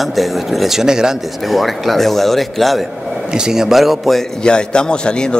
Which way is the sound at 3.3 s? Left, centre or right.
Centre.